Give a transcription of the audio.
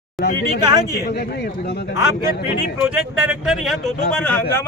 PD कहाँ गई है? आपके PD project director यहाँ दो दो बार हंगामा।